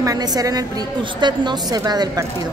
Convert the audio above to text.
Permanecer en el PRI. Usted no se va del partido.